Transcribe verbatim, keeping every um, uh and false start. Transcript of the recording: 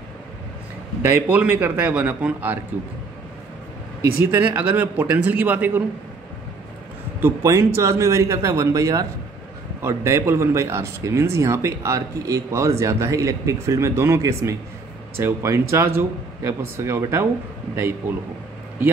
Dipole में करता है one upon are cube. इसी तरह अगर मैं पोटेंशियल की बातें करूं तो पॉइंट चार्ज में वेरी करता है one by are और dipole one by r square. Means यहाँ पे आर की एक पावर ज़्यादा है इलेक्ट्रिक फील्ड में दोनों केस में, चाहे वो पॉइंट चार्ज हो या क्या हो बेटा वो डाइपोल हो।